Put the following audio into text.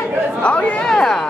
Oh yeah.